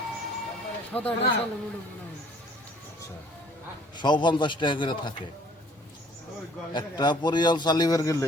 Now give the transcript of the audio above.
সদাটা চলে মোটামুটি। আচ্ছা, 150 টাকা করে থাকে। একটা পরিয়াল চালিবার গেলে।